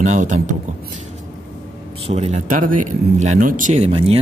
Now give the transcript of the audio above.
Tampoco. Sobre la tarde, la noche de mañana.